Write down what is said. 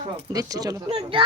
দিচ্ছি, চলো।